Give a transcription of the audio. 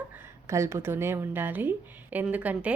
కలుపుతూనే ఉండాలి. ఎందుకంటే